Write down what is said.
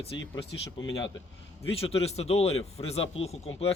Її простіше поміняти. 2400 доларів, фреза плуг у комплекті.